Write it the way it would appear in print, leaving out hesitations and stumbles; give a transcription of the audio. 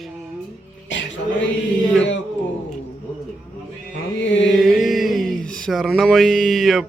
ശരണമയ്യപ്പോ. ശരണമയ്യപ്പ.